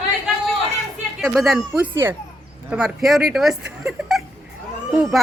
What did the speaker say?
બધાને પૂછીએ તમારી ફેવરિટ વસ્તુ હું.